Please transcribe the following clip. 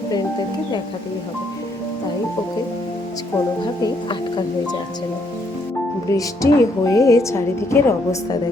ফ্রেন্ডদেরকে দেখাতেই হবে, তাই ওকে কোনোভাবেই আটকানোই যাচ্ছে না। বৃষ্টি হয়ে চারিদিকের অবস্থা।